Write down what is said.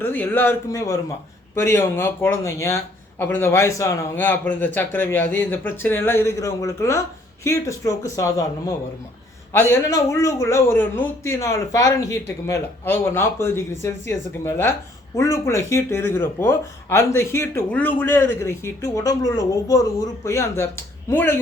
எல்லாருக்குமே வருமா. பெரியவங்க, குழந்தைங்க, அப்புறம் இந்த வயசானவங்க, அப்புறம் இந்த சர்க்கரை வியாதி, இந்த பிரச்சனையெல்லாம் இருக்கிறவங்களுக்கெல்லாம் ஹீட் ஸ்ட்ரோக்கு சாதாரணமாக வருமா. அது என்னென்னா உள்ளுக்குள்ளே ஒரு 104 ஃபாரன் ஹீட்டுக்கு மேலே, அதாவது ஒரு 40 டிகிரி செல்சியஸுக்கு மேலே உள்ளுக்குள்ளே ஹீட் இருக்கிறப்போ அந்த ஹீட்டு உள்ளுக்குள்ளே இருக்கிற ஹீட்டு உடம்புல உள்ள ஒவ்வொரு உறுப்பையும் அந்த மூளைக்கு.